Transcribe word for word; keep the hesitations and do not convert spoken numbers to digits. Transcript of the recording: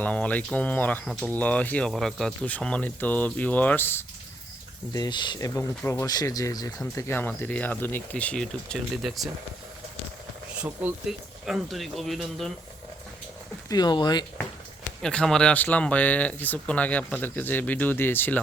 আসসালামু আলাইকুম রহমতুল্লাহি ওবরাকাতু। সম্মানিত ভিউয়ার্স, দেশ এবং প্রবাসে যে যেখান থেকে আমাদের এই আধুনিক কৃষি ইউটিউব চ্যানেলটি দেখছেন, সকলকে আন্তরিক অভিনন্দন। প্রিয় ভাই, খামারে আসলাম। ভাই, কিছুক্ষণ আগে আপনাদেরকে যে ভিডিও দিয়েছিলাম।